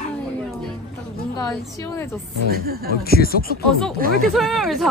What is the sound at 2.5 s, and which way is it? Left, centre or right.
Speech, right.